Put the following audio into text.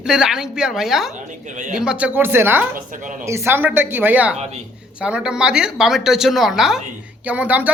এটা running pair ভাইয়া, ডিম বাচ্চা করছে না? এই সামনেটা কি ভাইয়া? সামনেটা মাদি, বামেরটা হচ্ছে নর না? কেমন দাম?